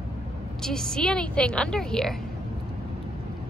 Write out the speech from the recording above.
Do you see anything under here?